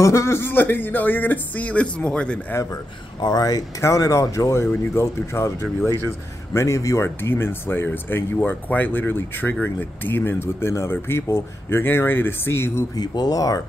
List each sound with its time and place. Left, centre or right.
0.0 s speech: left; by 2.4 s centre
2.5 s speech: left
3.2 s speech: left
3.8 s speech: left
7.2 s speech: left
12.9 s speech: left